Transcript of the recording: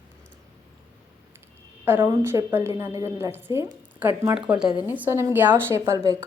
Round ಶೇಪಲ್ಲಿ ನಾನು ಇದನ್ನು ಲಟ್ಟಿಸಿ ಕಟ್ ಮಾಡ್ಕೊಳ್ತಾ ಇದ್ದೀನಿ. ಸೊ ನಿಮ್ಗೆ ಯಾವ ಶೇಪಲ್ಲಿ ಬೇಕು.